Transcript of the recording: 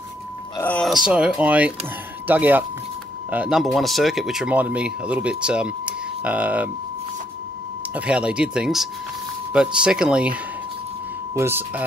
So I dug out number one, a circuit, which reminded me a little bit of how they did things. But secondly was